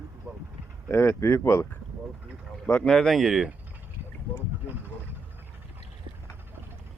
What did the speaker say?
Evet, büyük balık. Bak nereden geliyor. Balık biliyor musun? Balık.